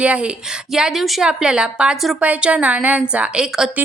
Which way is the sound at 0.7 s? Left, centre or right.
Centre.